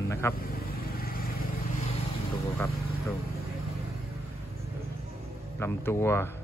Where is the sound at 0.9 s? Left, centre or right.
Left.